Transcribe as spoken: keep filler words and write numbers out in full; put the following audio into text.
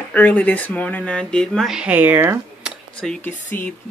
Early this morning I did my hair, so you can see.